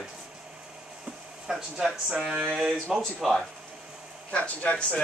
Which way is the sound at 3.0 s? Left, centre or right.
Centre.